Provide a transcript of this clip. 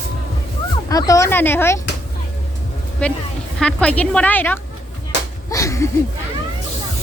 เอาโต๊ะนั่นเนี่ยเฮ้ย เป็นหัดข่อยกินบ่ได้ดอก